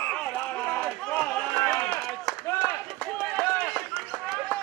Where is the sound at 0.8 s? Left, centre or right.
Centre.